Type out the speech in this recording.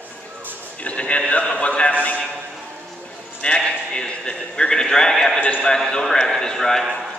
Just a heads up on what's happening next is that we're going to drag after this class is over, after this ride.